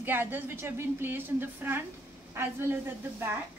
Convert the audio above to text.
Gathers which have been placed in the front as well as at the back.